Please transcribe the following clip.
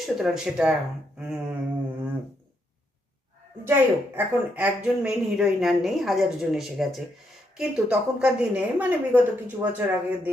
সুতরাং সেটা যাই হোক, এখন একজন মেইন হিরোইন আর নেই, হাজার জন এসে গেছে। কিন্তু তখনকার দিনে, মানে বিগত কিছু বছর আগের।